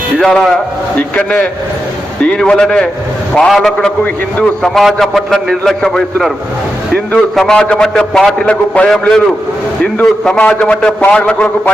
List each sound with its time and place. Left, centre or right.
0.2 s a man's voice: centre
3.4 s a man's voice: centre
3.8 s a man's voice: centre
4.6 s a man's voice: centre
7.3 s a man's voice: centre
8.9 s a man's voice: centre
10.2 s a man's voice: centre